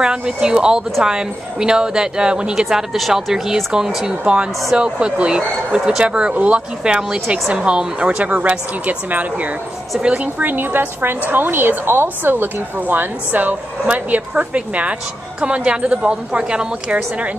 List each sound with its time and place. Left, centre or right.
0.0 s a woman's voice: centre
8.3 s a woman's voice: right
10.4 s a woman's voice: right